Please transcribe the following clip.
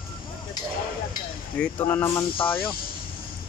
Ito na naman tayo.